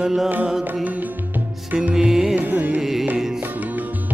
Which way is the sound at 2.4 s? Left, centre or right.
Right.